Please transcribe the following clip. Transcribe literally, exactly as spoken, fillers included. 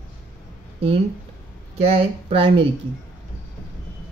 Int क्या है, primary की।